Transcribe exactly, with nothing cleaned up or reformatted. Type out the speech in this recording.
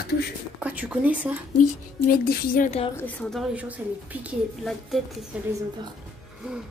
Cartouche. Quoi, tu connais ça? Oui, ils mettent des fusils à l'intérieur et ça endort les gens, ça les pique la tête et ça les endort.